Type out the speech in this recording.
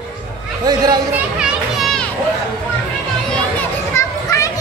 इधर आओ, इधर।